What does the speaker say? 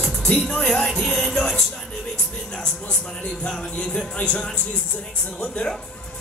Die Neuheit hier in Deutschland im Big Spin, das muss man erlebt haben. Ihr könnt euch schon anschließen zur nächsten Runde.